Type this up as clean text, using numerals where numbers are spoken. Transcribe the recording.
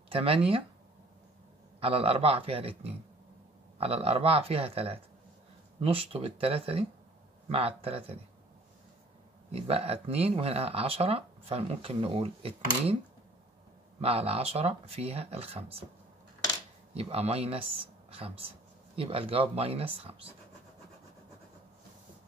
8 على الأربعة فيها الاتنين، على الأربعة فيها تلاتة، نشطب التلاتة دي مع التلاتة دي، يتبقى اتنين وهنا 10، فممكن نقول اتنين مع العشرة فيها الخمسة، يبقى minus 5، يبقى الجواب minus 5.